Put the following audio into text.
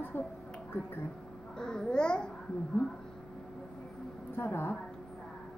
Good girl. Sarap.